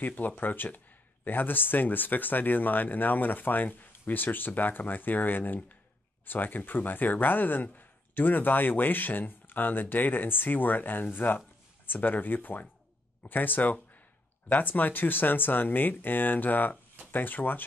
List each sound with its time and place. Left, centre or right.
0.0 s speech: left